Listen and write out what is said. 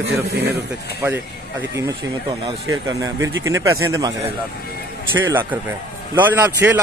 صرف سینے دے اتے چھاپا جے۔ اسیں قیمت شیمت تہاڈے نال شیئر کرنا ہے۔ ویر جی، کنے پیسے ایہدے منگ رہے جی؟ 6 لکھ روپے۔ لو جناب، 6۔